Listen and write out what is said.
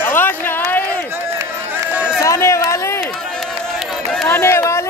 आवाज ना आई। बरसाने वाली, बरसाने वाली।